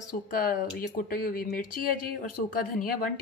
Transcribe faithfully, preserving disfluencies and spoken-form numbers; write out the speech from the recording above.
सूखा ये कुटी हुई मिर्ची है जी, और सूखा धनिया वन।